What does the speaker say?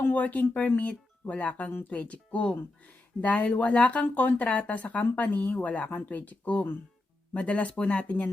Working permit, wala kang 퇴직금. Dahil wala kang kontrata sa company, wala kang 퇴직금. Madalas po natin yan.